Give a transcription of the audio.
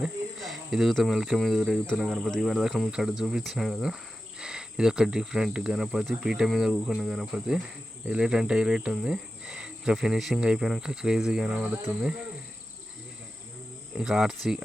ఇది కూడా మెలక మీద ఊరేగుతున్న గణపతి. ఇవాళ దాకా మీకు అక్కడ చూపించిన కదా, ఇది ఒక డిఫరెంట్ గణపతి, పీట మీద కూకున్న గణపతి. హైలైట్ అంటే హైలైట్ ఉంది. ఇంకా ఫినిషింగ్ అయిపోయినాక క్రేజీ కనబడుతుంది. ఇంకా ఆర్సీ.